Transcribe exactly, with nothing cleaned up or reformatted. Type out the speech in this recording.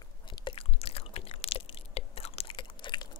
What was going to film like.